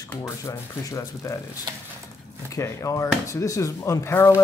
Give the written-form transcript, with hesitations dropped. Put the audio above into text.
Score, so I'm pretty sure that's what that is. Okay, all right, so this is unparalleled.